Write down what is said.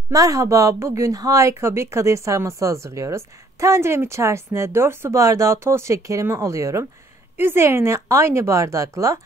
Merhaba, bugün harika bir kadayıf sarması hazırlıyoruz. Tencerem içerisine 4 su bardağı toz şekerimi alıyorum. Üzerine aynı bardakla